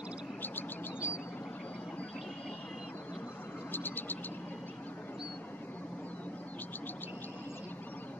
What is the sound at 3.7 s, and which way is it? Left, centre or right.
Vehicle, left.